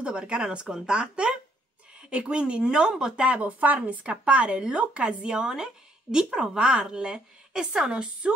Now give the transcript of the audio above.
Perché erano scontate e quindi non potevo farmi scappare l'occasione di provarle e sono.